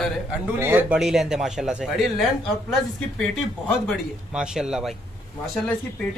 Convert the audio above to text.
अंडुली बहुत बड़ी लेंथ है माशाल्लाह से, बड़ी लेंथ और प्लस इसकी पेटी बहुत बड़ी है माशाल्लाह भाई, माशाल्लाह। इसकी पेटी।